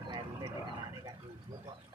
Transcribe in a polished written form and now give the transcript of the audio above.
Klerune dikenane gak diubur kok.